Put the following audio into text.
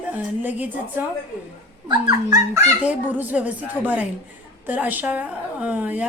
लगेचच तिथे बुरुज व्यवस्थित उभा राहील. तर अशा या.